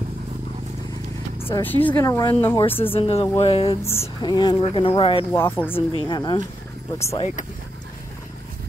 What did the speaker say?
So she's gonna run the horses into the woods, and we're gonna ride Waffles in Vienna, looks like.